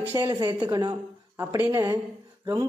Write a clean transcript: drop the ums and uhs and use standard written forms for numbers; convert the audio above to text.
பிக்ஷையில சேர்த்துக்கணும் அப்படின்னு ரொம்ப.